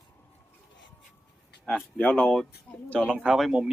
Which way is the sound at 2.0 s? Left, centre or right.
Centre.